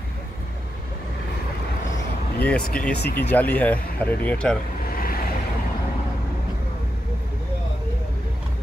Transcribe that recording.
ये इसके एसी की जाली है, रेडिएटर।